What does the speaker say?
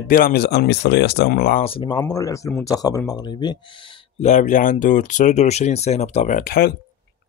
بيراميدز المصري. أصلا من العناصر اللي ما عمره لعب في المنتخب المغربي، لاعب اللي عنده 29 سنة بطبيعة الحال.